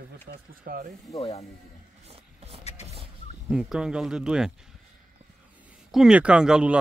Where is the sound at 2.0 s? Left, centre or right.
Right.